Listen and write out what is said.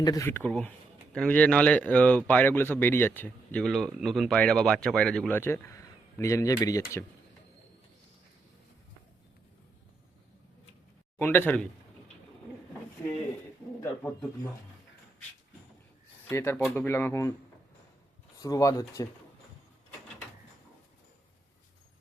এখানটাতে ফিট করবো, কেন কি যে নাহলে পায়রাগুলো সব বেরিয়ে যাচ্ছে, যেগুলো নতুন পায়রা বা বাচ্চা পায়রা যেগুলো আছে নিজে নিজে বেরিয়ে যাচ্ছে। কোনটা ছাড়বি? তারপর সে তার পদ্মবিলাম এখন শুরুবাদ হচ্ছে।